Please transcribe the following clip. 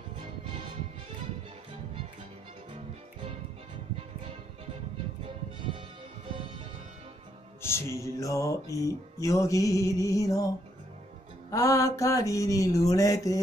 白い夜霧の明かりに濡れて。